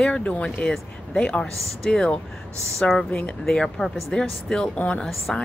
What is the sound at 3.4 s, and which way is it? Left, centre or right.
Speech, centre.